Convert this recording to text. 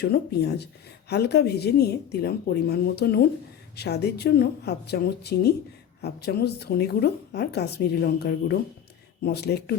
পেঁয়াজ হালকা ভেজে নিয়ে দিলাম পরিমাণ মতো নুন, স্বাদের জন্য হাফ চামচ চিনি, হাফ চামচ ধনে গুঁড়ো আর কাশ্মীরি লঙ্কার গুঁড়ো। মশলা একটু।